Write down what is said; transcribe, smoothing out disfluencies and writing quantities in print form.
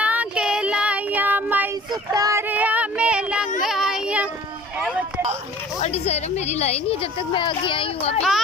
के लाइयां माई सुतारिया मैं लंगाइयां। और सर मेरी लाइन ही जब तक मैं आगे आई हूँ।